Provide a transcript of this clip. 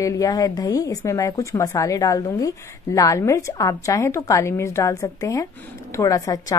ले लिया है दही, इसमें मैं कुछ मसाले डाल दूंगी। लाल मिर्च, आप चाहें तो काली मिर्च डाल सकते हैं, थोड़ा सा।